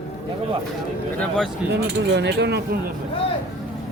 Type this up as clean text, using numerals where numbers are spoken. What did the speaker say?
এটা বয়স কি? নতুন জন, এটাও নতুন জন।